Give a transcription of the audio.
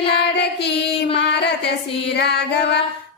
लाडकी मारत्यासी राघवा.